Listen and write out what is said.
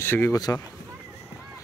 सकेको छ।